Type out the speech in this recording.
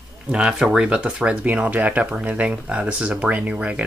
You don't have to worry about the threads being all jacked up or anything. This is a brand new rig.